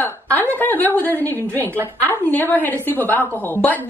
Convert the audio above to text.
I'm the kind of girl who doesn't even drink. Like, I've never had a sip of alcohol. But